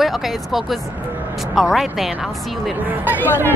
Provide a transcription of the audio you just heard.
Oke, it's focus. Alright then, I'll see you later.